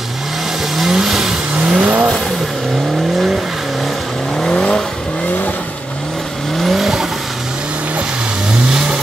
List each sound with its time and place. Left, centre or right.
0.7 s vehicle: centre
1.6 s vehicle: centre
4.4 s vehicle: centre
6.6 s vehicle: centre
8.6 s vehicle: centre